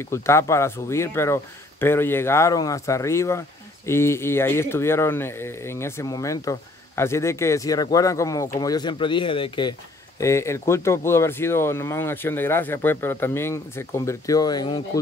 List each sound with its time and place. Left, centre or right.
0.0 s speech: centre